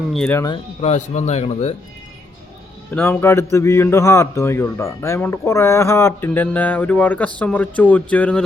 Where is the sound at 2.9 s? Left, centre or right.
Centre.